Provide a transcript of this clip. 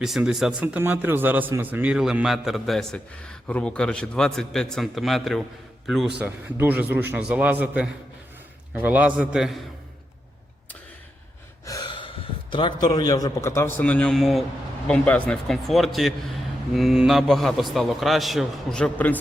80 см, зараз ми заміряли 1,10 м. Грубо кажучи, 25 см плюса. Дуже зручно залазити, вилазити. Трактор, я вже покатався на ньому, бомбезний в комфорті, набагато стало краще. Вже, в принципі,